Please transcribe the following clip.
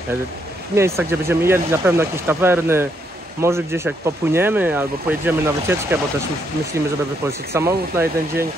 Miejsca, gdzie będziemy jedli, na pewno jakieś tawerny, może gdzieś jak popłyniemy albo pojedziemy na wycieczkę, bo też myślimy, żeby wypożyczyć samochód na jeden dzień.